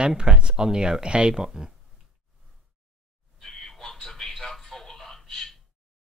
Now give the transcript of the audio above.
Then press on the OK button. Do you want to meet up for lunch?